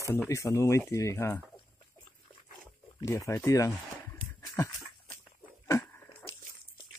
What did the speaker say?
Fanu i fanu mai ti ve kha. Dia fai ti lang.